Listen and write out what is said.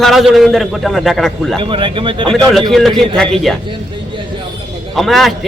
સારા જોડે અંદર ગોટાના ઢાંકણા ખુલ્લા. અમે તો લખી લખીને થાકી ગયા. અમે આ.